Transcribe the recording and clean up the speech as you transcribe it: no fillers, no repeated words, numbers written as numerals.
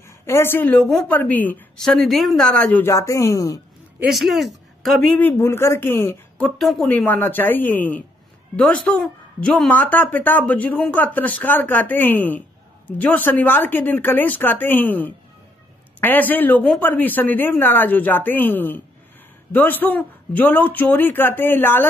ऐसे लोगों पर भी शनिदेव नाराज हो जाते हैं। इसलिए कभी भी भूल करके कुत्तों को नहीं मारना चाहिए। दोस्तों, जो माता पिता बुजुर्गों का तिरस्कार करते हैं, जो शनिवार के दिन कलेश करते हैं, ऐसे लोगों पर भी शनिदेव नाराज हो जाते हैं। दोस्तों, जो लोग चोरी करते हैं, लालच।